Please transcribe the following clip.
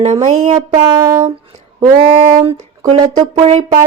சரணமையப்பா. ஓம் குளத்துப்புழை.